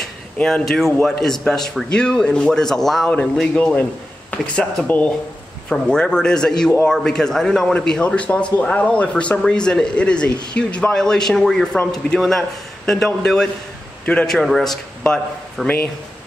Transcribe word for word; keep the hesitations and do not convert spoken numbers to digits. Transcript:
And do what is best for you and what is allowed and legal and acceptable from wherever it is that you are, because I do not want to be held responsible at all. If for some reason it is a huge violation where you're from to be doing that, then don't do it. Do it at your own risk. But for me,